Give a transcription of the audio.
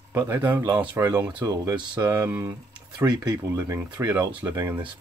But they don't last very long at all. There's three people living, three adults living in this.